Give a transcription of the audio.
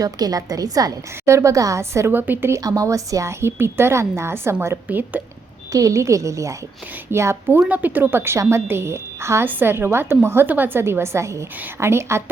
जप केला तरी चालेल. तर बघा, सर्वपित्री अमावस्या ही पितरांना समर्पित केली गेलेली आहे. या पूर्ण पितृपक्षामध्ये हा सर्वात महत्त्वाचा दिवस आहे आणि आता.